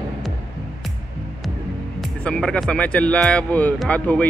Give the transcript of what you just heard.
दिसंबर का समय चल रहा है, अब रात हो गई।